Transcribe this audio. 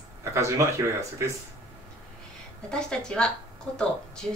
中島博康です。私たちは古都住